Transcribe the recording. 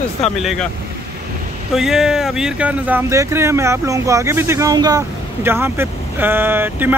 सस्ता मिलेगा। तो ये अबीर का निज़ाम देख रहे हैं, मैं आप लोगों को आगे भी दिखाऊंगा जहाँ पे।